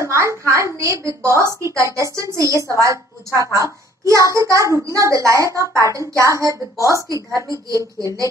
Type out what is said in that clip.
सलमान खान ने big boss की contestant से ये सवाल पूछा था कि आखिरकार रुबीना दिलैक का पैटर्न क्या है बिग बॉस के घर में गेम खेलने।